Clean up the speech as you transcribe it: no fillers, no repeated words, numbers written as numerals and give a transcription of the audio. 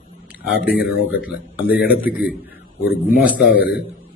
அப்படிங்கிற நோக்கத்தில் அந்த இடத்துக்கு ஒரு குமாஸ்தாவர்.